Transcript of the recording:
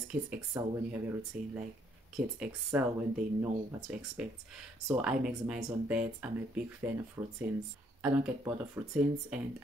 Kids excel when you have a routine. Like, kids excel when they know what to expect. So I maximize on that. I'm a big fan of routines. I don't get bored of routines, and